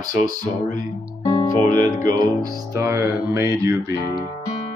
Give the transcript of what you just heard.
So sorry for that ghost I made you be.